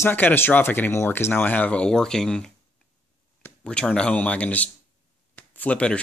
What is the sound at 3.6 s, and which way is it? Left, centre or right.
Speech, centre.